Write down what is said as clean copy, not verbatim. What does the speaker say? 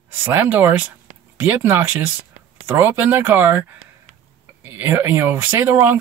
Slam doors, be obnoxious, throw up in their car, say the wrong